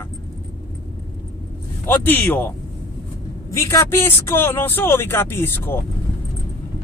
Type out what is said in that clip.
Oddio, vi capisco, non solo vi capisco.